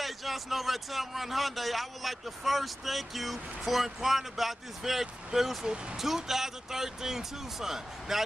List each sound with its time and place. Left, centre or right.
0.0 s a man's voice: centre